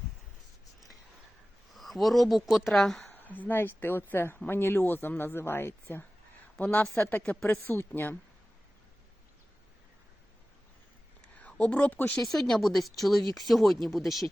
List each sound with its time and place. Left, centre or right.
1.7 s speech: centre
3.1 s speech: left
11.3 s speech: centre
12.2 s speech: centre